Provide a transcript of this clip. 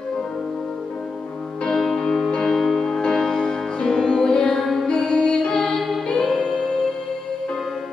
Kuljen.